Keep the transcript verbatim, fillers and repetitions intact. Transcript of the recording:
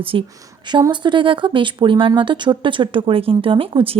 সমস্তটাই দেখো বেশ পরিমাণ মতো ছোট্ট ছোট্ট করে কিন্তু আমি কুচিয়ে।